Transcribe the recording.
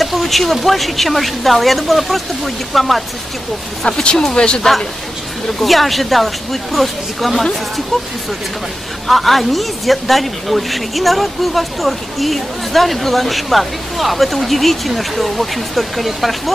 Я получила больше, чем ожидала. Я думала, просто будет декламация стихов Высоцкого. А почему вы ожидали другого? Я ожидала, что будет просто декламация стихов Высоцкого, а они дали больше. И народ был в восторге, и в зале был аншлаг. Это удивительно, что, в общем, столько лет прошло.